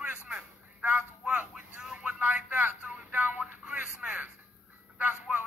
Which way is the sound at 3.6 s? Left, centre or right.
Right.